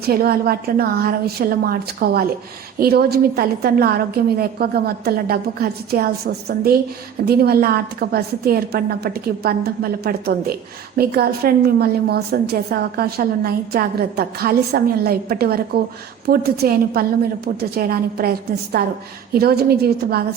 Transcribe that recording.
చెడు అలవాట్లను ఆహారం విషయంలో మార్చుకోవాలి. ఈ రోజు మీ తల్లిదండ్రుల ఆరోగ్యం మీద ఎక్కువగా మొత్తంలో డబ్బు ఖర్చు చేయాల్సి వస్తుంది. దీనివల్ల ఆర్థిక పరిస్థితి ఏర్పడినప్పటికీ బంధం బలపడుతుంది. మీ గర్ల్ ఫ్రెండ్ మిమ్మల్ని మోసం చేసే అవకాశాలు ఉన్నాయి, జాగ్రత్త. ఖాళీ సమయంలో ఇప్పటి వరకు పూర్తి చేయని పనులు మీరు పూర్తి చేయడానికి ప్రయత్నిస్తారు. ఈరోజు మీ జీవిత భాగస్వామి.